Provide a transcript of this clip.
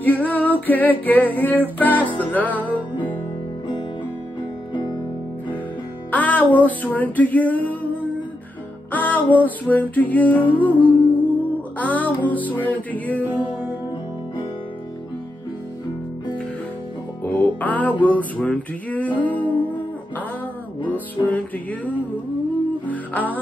You can't get here fast enough. I will swim to you. I will swim to you. I will swim to you. Oh, I will swim to you. I will swim to you. I